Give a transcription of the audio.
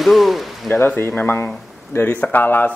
Itu nggak tahu sih, memang dari skala.